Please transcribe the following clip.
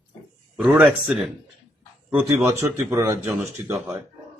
Road accident প্রতি বছর ত্রিপুরা রাজ্যে অনুষ্ঠিত হয়।